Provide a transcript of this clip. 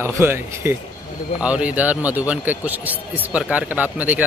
हुआ है। और इधर मधुबन के कुछ इस प्रकार का रात में दिख रहा।